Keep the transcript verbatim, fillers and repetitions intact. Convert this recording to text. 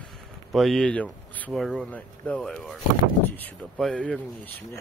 Поедем с вороной. Давай, ворона, иди сюда, повернись мне.